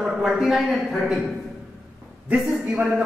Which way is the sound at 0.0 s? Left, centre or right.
Centre.